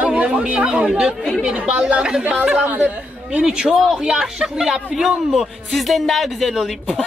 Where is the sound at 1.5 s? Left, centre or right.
Right.